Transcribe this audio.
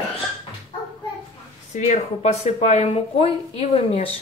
Сверху посыпаем мукой и вымешиваем.